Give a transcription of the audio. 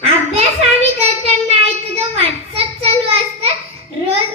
अभ्यास आम्ही करताना तुझं व्हॉट्सअप चालू असतं रोज.